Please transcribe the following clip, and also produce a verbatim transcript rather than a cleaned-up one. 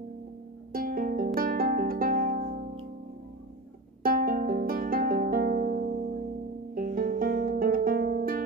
(no speech)